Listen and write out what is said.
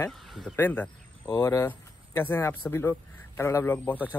दीपेंद्र। और कैसे हैं आप सभी लोग? कल वाला ब्लॉग बहुत अच्छा।